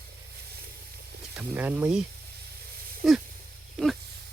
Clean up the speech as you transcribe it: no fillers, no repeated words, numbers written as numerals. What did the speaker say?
จะทำงานไหม